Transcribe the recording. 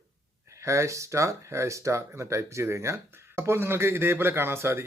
#*# എന്ന് ടൈപ്പ് ചെയ്ത് കഴിഞ്ഞാൽ അപ്പോൾ നിങ്ങൾക്ക് ഇതേപോലെ കാണാൻ സാധിക്കും.